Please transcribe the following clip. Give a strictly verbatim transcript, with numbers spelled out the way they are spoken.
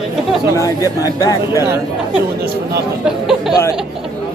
When I get my back better. Doing this for nothing. But.